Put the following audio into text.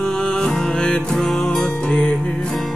Night draweth near.